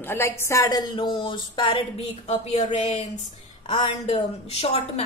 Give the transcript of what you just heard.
Like saddle nose, parrot beak appearance, and short